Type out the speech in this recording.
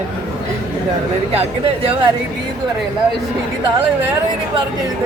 എന്താ പറയുക, എനിക്ക് അങ്ങനെ ഞാൻ ആരെയും നീ എന്ന് പറയല്ല, പക്ഷെ ഇനി നാളെ വേറെ ഇനി പറഞ്ഞെഴുതും.